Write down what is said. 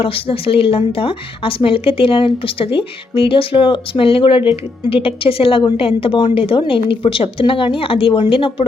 వస్తుంది అసలు ఇల్లంతా. ఆ స్మెల్కే తినాలనిపిస్తుంది. వీడియోస్లో స్మెల్ని కూడా డిటెక్ట్ చేసేలాగా ఉంటే ఎంత బాగుండేదో. నేను ఇప్పుడు చెప్తున్నా కానీ అది వండినప్పుడు.